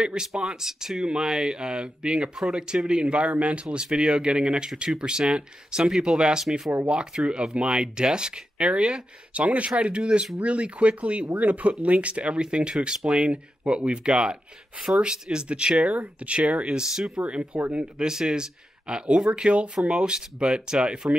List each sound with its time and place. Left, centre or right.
0.0 s speech: right
16.9 s speech: centre